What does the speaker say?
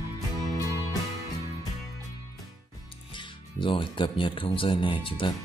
Rồi cập nhật không dây này chúng ta.